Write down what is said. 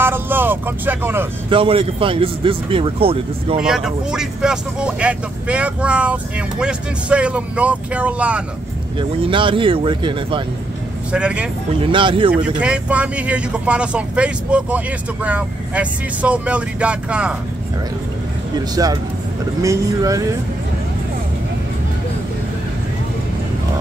Of love. Come check on us. Tell them where they can find you. This is being recorded. This is going on. We at the Foodie Festival at the fairgrounds in Winston-Salem, North Carolina. Yeah, when you're not here, where can they find you? Say that again? When you're not here, where if you can't find me here, you can find us on Facebook or Instagram at csoulmelody.com. All right. Get a shot at the menu right here.